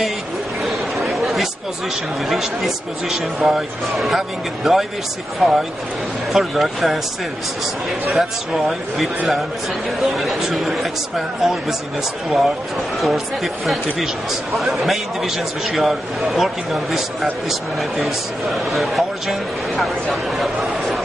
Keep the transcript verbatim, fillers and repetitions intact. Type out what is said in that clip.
This position, we reached this position by having a diversified product and services. That's why we plan to expand our business toward towards different divisions. Main divisions which we are working on this at this moment is uh, PowerGen.